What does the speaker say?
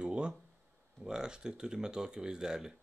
Va, štai turime tokį vaizdelį.